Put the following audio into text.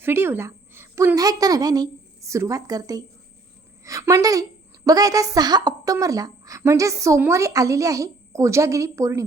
व्हिडिओला पुन्हा एकदा नव्याने सुरुवात करते. मंडळी बघा, येत्या 6 ऑक्टोबरला म्हणजे सोमवारी आलेली आहे कोजागिरी पौर्णिमा.